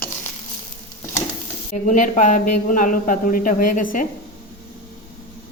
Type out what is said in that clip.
বেগুন আলুর পাতুরিটা হয়ে গেছে।